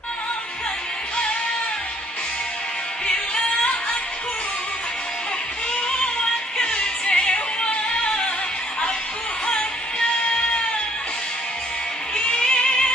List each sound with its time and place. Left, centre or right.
6.6 s music: left
9.5 s music: left
12.3 s music: left